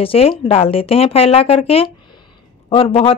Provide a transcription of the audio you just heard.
से डाल देते हैं फैला करके। और बहुत।